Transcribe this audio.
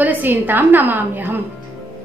తులసీంతాం నమామ్యహం.